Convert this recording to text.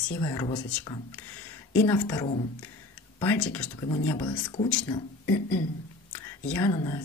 Красивая розочка. И на втором пальчике, чтобы ему не было скучно, я